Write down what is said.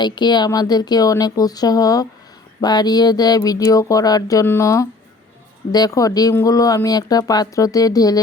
আমাদেরকে অনেক উৎসাহ বাড়িয়ে দেয় ভিডিও করার জন্য। দেখো, ডিমগুলো আমি একটা পাত্রতে ঢেলে।